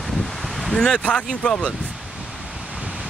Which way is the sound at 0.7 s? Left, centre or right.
Centre.